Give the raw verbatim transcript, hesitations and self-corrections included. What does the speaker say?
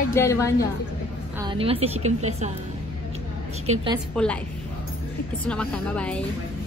Dia ada banyak. Ah, ni masih chicken plus lah. Chicken plus for life. Kita nak makan. Bye bye.